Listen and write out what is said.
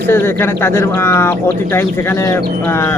এখানে তাদের অতি টাইম সেখানে।